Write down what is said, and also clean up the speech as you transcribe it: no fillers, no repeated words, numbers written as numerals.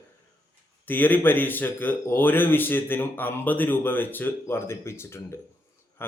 Theory പരീക്ഷയ്ക്ക് ഓരോ വിഷയത്തിനും 50 രൂപ വെച്ച് വർദ്ധിപ്പിച്ചിട്ടുണ്ട്.